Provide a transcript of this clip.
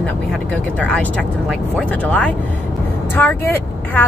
That we had to go get their eyes checked in like 4th of July. Target has